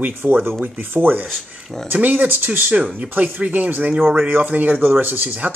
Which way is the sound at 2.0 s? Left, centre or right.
Right.